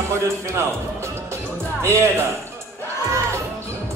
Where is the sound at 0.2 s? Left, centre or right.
Right.